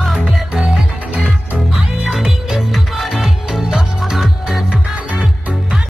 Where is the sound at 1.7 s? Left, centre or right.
Centre.